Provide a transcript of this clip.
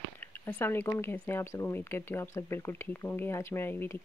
अस्सलाम वालेकुम, कैसे हैं आप सब? उम्मीद करती हूँ आप सब बिल्कुल ठीक होंगे। आज मैं आई हुई थी।